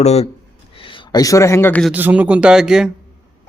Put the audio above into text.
ಐಶ್ವರ್ಯ ಹೆಂಗೆ ಆಕಿ ಜೊತೆ ಸುಮ್ಮನೆ ಕುಂತ ಆಕಿ.